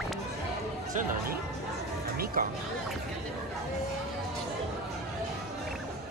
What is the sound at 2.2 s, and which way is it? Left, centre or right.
Music, right.